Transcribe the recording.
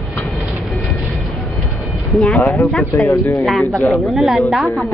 Nhà đắt tiền làm vật liệu nó lên đó không.